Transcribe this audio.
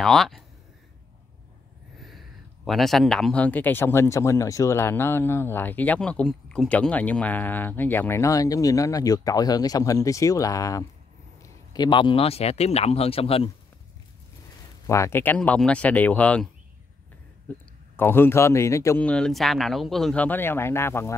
Nhỏ và nó xanh đậm hơn cái cây song hinh. Song hinh hồi xưa là nó là cái giống nó cũng chuẩn rồi, nhưng mà cái dòng này nó giống như nó vượt trội hơn cái song hinh tí xíu, là cái bông nó sẽ tím đậm hơn song hinh và cái cánh bông nó sẽ đều hơn. Còn hương thơm thì nói chung linh sam nào nó cũng có hương thơm hết nha các bạn, đa phần là.